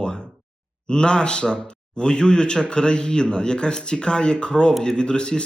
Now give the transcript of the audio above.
Наша воююча країна, яка стікає кров'ю від російських